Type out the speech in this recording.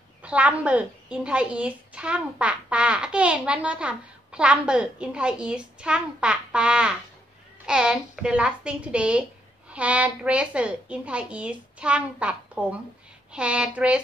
Plumber in Thai is ช่างประปา Again, one more time. Plumber in Thai is ช่างประปา And the last thing today, hairdresser in Thai is ช่างตัดผม Hairdresser.